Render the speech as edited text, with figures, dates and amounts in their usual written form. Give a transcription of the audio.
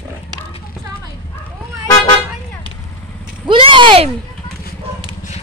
Gulim!